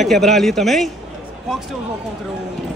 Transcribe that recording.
Vai quebrar ali também? Qual que você usou contra o...